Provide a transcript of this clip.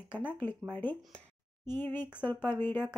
ಐಕನ್ನ click ಮಾಡಿ. ಈ weak ಸ್ವಲ್ಪ ವೀಡಿಯೋ.